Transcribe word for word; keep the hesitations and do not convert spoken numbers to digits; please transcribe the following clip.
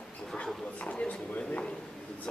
Прошло двадцать лет после войны.